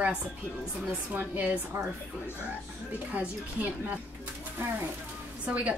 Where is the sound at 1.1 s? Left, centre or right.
Right.